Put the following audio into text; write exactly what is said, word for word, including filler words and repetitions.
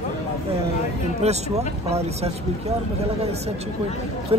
Impress हुआ, थोड़ा research भी किया और मुझे लगा इससे अच्छी कोई फिल्म।